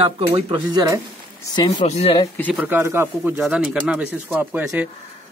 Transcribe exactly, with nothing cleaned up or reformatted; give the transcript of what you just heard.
आपका वही प्रोसीजर है, सेम प्रोसीजर है, किसी प्रकार का आपको कुछ ज्यादा नहीं करना। वैसे इसको आपको ऐसे।